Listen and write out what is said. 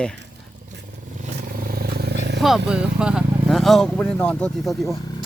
พ่อเบอร์ว่า นะเออกูไม่ได้นอนโทษทีโทษทีโอ้